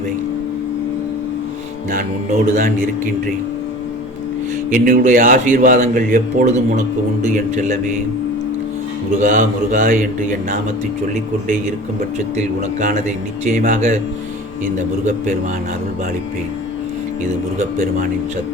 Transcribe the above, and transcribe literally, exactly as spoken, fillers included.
நான் உன்னோடு தான் இருக்கின்றேன். என்னுடைய ஆசீர்வாதங்கள் எப்பொழுதும் உனக்கு உண்டு என் செல்லமே. முருகா முருகா என்று என் நாமத்தை சொல்லிக்கொண்டே இருக்கும் பட்சத்தில் உனக்கானதை நிச்சயமாக இந்த முருகப்பெருமான் அருள்பாலிப்பேன். இது முருகப்பெருமானின் சத்தியம்.